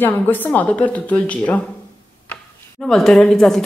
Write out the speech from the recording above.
Andiamo in questo modo per tutto il giro. Una volta realizzati